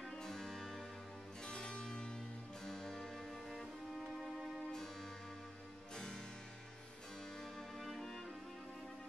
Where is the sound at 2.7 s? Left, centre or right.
Centre.